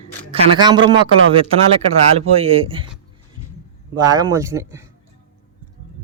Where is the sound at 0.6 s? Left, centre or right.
Centre.